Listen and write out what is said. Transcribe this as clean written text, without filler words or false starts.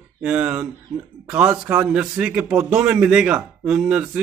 खास खास नर्सरी के पौधों में मिलेगा, नर्सरी।